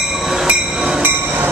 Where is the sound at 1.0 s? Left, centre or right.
Right.